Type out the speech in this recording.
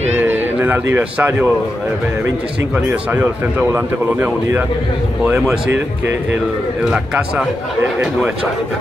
En el aniversario, 25 aniversario del Centro de Volante Colonias Unidas, podemos decir que la casa es nuestra.